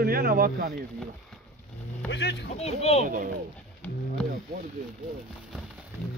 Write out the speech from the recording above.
Nijedna ovaka nije bila. Gledaj ovo.